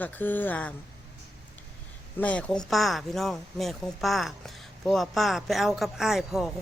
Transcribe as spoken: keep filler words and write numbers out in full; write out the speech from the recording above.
ก็คืออ่า แม่ของป้าพี่น้อง แม่ของป้า เพราะว่าป้าไปเอากับอ้ายพ่อของ